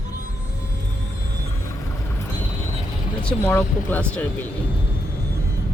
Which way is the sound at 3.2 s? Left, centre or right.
Centre.